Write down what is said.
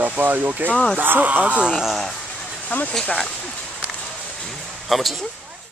Are you okay? Oh, it's so ugly. How much is that? How much is it?